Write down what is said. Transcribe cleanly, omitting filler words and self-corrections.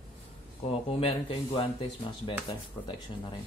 Kung meron kayong guantes, mas better. Protection na rin.